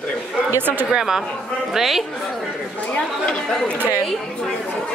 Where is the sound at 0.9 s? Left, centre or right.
Centre.